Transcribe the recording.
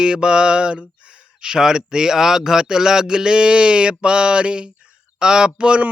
এবার। স্বার্থে আঘাত লাগলে পারে আপন।